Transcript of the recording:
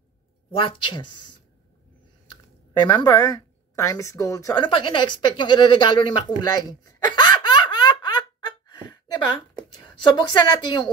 Watches. Remember, time is gold. So, ano pang ina-expect yung ireregalo ni Makulay? Diba? So, buksan natin yung